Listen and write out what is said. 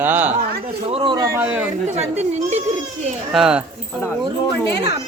அந்த சோறு வந்து நின்றுக்கிருச்சு. ஆ. இப்போ ஒரு மணி நேரம்.